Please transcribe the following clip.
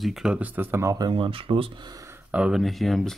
Musik hört, ist das dann auch irgendwann Schluss. Aber wenn ihr hier ein bisschen